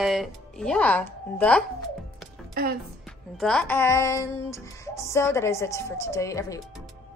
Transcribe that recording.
Yeah, the end. So that is it for today, every.